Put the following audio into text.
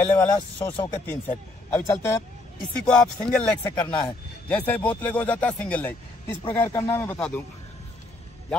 पहले वाला 100-100 के 3 सेट। अभी चलते हैं, इसी को आप सिंगल लेग से करना है। जैसे ही बोथ लेग हो जाता है सिंगल लेग, किस प्रकार करना है मैं बता दूं। यहाँ।